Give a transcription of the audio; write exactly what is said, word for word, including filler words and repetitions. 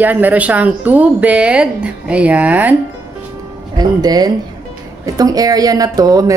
Ayan, meron siyang two bed. Ayan. And then, itong area na to,